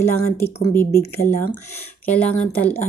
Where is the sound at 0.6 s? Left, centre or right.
Centre.